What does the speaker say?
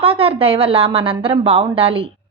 బాబాగారి దయ వల్ల మనందరం బాగుండాలి.